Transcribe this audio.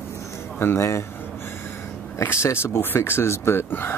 And there. Accessible fixes, but